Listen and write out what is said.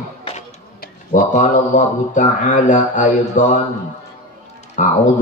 Wa qala Allahu ta'ala aidan, a'udzu.